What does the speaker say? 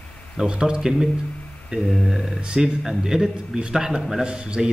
لو اخترت كلمة save and edit بيفتح لك ملف زي.